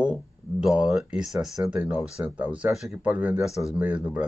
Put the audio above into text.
$1,69. Você acha que pode vender essas meias no Brasil?